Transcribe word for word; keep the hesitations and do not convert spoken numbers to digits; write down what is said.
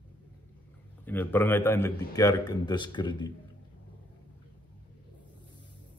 En dit bring uiteindelik die kerk in diskrediet.